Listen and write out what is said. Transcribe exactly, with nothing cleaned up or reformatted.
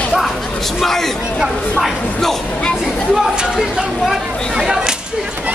Smile! No! You are.